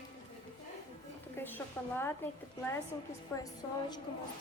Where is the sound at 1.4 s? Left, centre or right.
Centre.